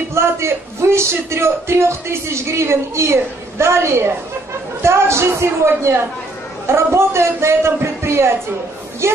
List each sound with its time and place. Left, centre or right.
0.1 s a man's voice: right